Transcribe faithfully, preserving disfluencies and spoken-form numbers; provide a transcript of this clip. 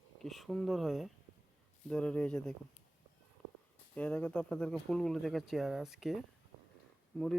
কি সুন্দর হয়ে ধরে রয়েছে দেখুন। এর আগে তো আপনাদেরকে ফুলগুলো দেখাচ্ছি, আর আজকে মরিচ।